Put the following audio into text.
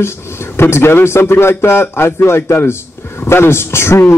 Put together something like that, I feel like that is truly.